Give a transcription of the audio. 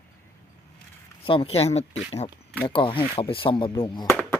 ซ่อมแค่ให้มันติดนะครับ แล้วก็ให้เขาไปซ่อมบำรุงเอา